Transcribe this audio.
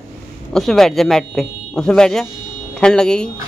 उस पर बैठ जा, मैट पे उस पर बैठ जा, ठंड लगेगी।